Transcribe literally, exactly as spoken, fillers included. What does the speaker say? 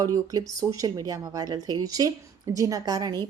Audio clip social મીડિયામાં viral થઈ છે, જેના કારણે.